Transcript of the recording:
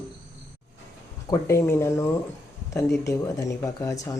ಕೊಡ್ಡೆ ಮೀನನ್ನು ತಂದಿದ್ದೆವು, ಅದನ್ನು ಇವಾಗ.